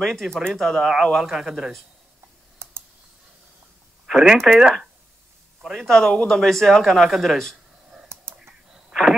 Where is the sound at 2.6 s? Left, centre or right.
Right.